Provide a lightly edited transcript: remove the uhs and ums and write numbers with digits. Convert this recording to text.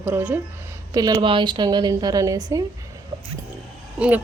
ఒకరోజు పిల్లలు బాగా ఇష్టంగా తింటారనేసి. ఇంకా.